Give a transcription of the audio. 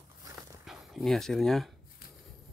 Ini hasilnya.